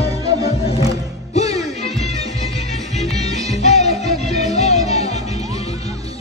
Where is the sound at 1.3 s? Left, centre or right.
Left.